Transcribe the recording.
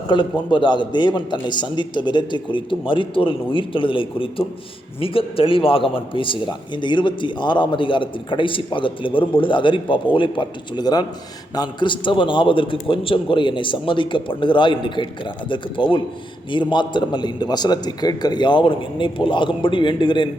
நாட்களுக்கு முன்பதாக தேவன் தன்னை சந்தித்த விதத்தை குறித்தும் மரித்தோரின் உயிர்த்தெழுதலை குறித்தும் மிக தெளிவாக அவன் பேசுகிறான். இந்த 26ஆம் அதிகாரத்தின் கடைசி பாகத்தில் வரும்பொழுது அகரிப்பா பவுலை பார்த்து சொல்கிறான், நான் கிறிஸ்தவன் ஆவதற்கு கொஞ்சம் குறை என்னை சம்மதிக்க பண்ணுகிறாய் என்று கேட்கிறான். அதற்கு பவுல், நீர் மாத்திரமல்ல, இந்த வசனத்தை கேட்கிற யாவரும் என்னை போல் ஆகும்படி வேண்டுகிறேன்.